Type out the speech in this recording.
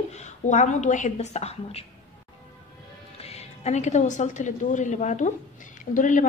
وعمود واحد بس أحمر. أنا كده وصلت للدور اللي بعده. الدور اللي